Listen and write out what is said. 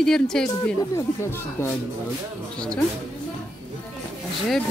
داير نتايا قبيلة؟ شفتوا؟ عجب.